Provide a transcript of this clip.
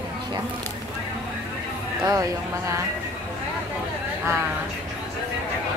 Siya. Ito, yung mga